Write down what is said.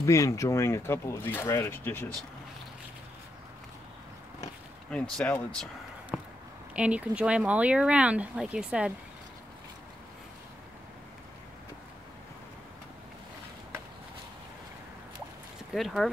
Be enjoying a couple of these radish dishes and salads. And you can enjoy them all year round, like you said. It's a good harvest.